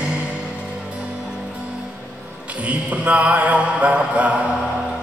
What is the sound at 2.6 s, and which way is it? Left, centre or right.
Music, right.